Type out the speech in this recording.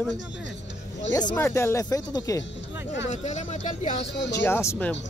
E esse martelo, ele é feito do quê? Não, o martelo é martelo de aço, normal. De aço mesmo.